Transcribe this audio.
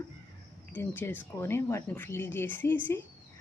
దించేసుకొని వాటిని ఫీల్ చేసేసి.